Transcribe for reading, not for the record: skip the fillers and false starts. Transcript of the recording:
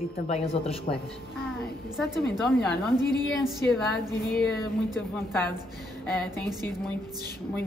E também as outras colegas. Exatamente, ou melhor, não diria ansiedade, diria muita vontade. Têm sido muitos, muitos.